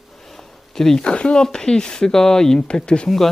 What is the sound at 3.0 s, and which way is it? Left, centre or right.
Speech, centre.